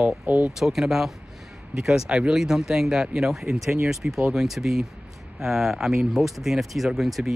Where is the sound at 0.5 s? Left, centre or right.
Centre.